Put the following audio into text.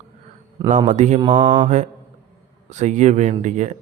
நாம் அதிகமாக செய்ய வேண்டிய